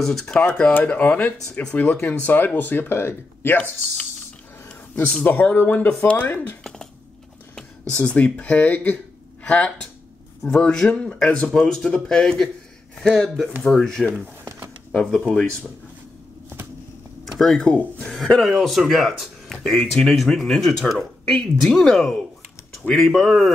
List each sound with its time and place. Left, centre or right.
0.0 s speech: centre
0.4 s speech: centre
1.5 s speech: centre
1.8 s speech: left
5.0 s speech: left
7.5 s speech: centre
14.9 s speech: centre
17.2 s a sound: centre
18.4 s speech: centre